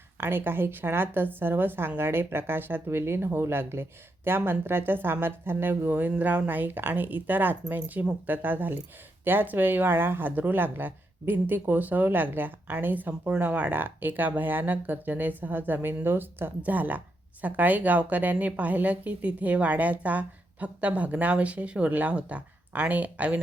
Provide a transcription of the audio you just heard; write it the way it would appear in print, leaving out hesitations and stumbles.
आणि काही क्षणातच सर्व सांगाडे प्रकाशात विलीन होऊ लागले. त्या मंत्राच्या सामर्थ्याने गोविंदराव नाईक आणि इतर आत्म्यांची मुक्तता झाली. त्याचवेळी वाडा हादरू लागला, भिंती कोसळू लागल्या आणि संपूर्ण वाडा एका भयानक गर्जनेसह जमीनदोस्त झाला. सकाळी गावकऱ्यांनी पाहिलं की तिथे वाड्याचा फक्त भग्नावशेष उरला होता आणि.